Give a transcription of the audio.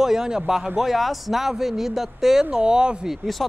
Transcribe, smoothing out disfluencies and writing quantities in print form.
Goiânia barra Goiás, na Avenida T9. E só